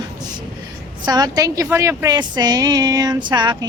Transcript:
Thank you for your present sa aking.